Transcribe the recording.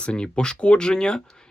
Пошкодження.